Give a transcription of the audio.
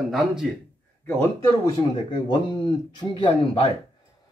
남지. 그러니까 원대로 보시면 돼요. 원 중기 아니면 말.